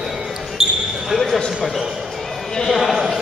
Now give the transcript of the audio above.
それだけは心配だ。